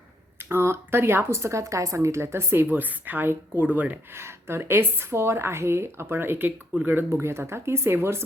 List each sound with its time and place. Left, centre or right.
0.4 s a woman's voice: right
2.6 s speech: right
4.1 s a woman's voice: right
7.1 s a woman's voice: right